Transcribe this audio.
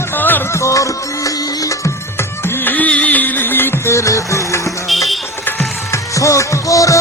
আর তোর পীরিতের দেনা শোধ করে।